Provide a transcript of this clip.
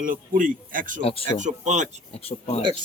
20, 100, 100, 105, 105।